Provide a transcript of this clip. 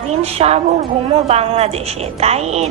সার্বভৌম বাংলাদেশে। তাই।